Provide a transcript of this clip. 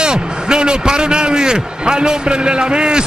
No lo paró nadie al hombre del Alavés.